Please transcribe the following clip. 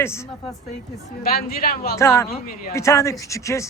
Buna pastayı kesiyorum. Ben direm vallahi Tamam. bilmiyorum ya. Bir tane küçük kes.